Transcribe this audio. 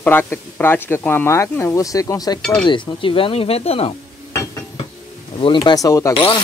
Prática com a máquina, você consegue fazer. Se não tiver, não inventa não. Eu vou limpar essa outra agora.